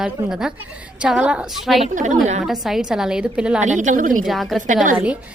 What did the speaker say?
జారుతుంది కదా, చాలా స్ట్రైట్ ఉందన్నమాట. సైడ్స్ అలా లేదు. పిల్లలు ఆడడానికి కొంచెం జాగ్రత్తగా ఆడాలి.